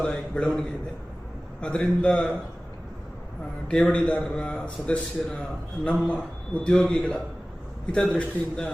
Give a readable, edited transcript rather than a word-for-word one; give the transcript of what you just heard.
ಬೆಳವಣಿಗೆ ಇದೆ. ಅದರಿಂದ ಠೇವಣಿದಾರರ, ಸದಸ್ಯರ, ನಮ್ಮ ಉದ್ಯೋಗಿಗಳ ಹಿತದೃಷ್ಟಿಯಿಂದ.